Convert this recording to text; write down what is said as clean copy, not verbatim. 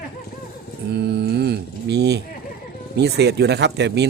มีเศษอยู่นะครับ แต่มี